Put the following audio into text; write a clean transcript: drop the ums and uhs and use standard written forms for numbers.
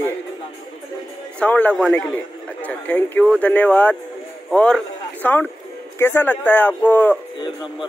Sound लगवाने के लिए। अच्छा, thank you, धन्यवाद। और साउंड कैसा लगता है आपको? एक नंबर।